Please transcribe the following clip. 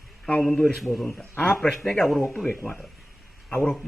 ನಾವು ಮುಂದುವರಿಸ್ಬೋದು ಅಂತ. ಆ ಪ್ರಶ್ನೆಗೆ ಅವರು ಒಪ್ಪಬೇಕು ಮಾತ್ರ. ಅವರು.